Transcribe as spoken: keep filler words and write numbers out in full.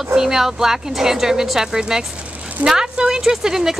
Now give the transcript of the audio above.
Female black and tan German Shepherd mix. Not so interested in the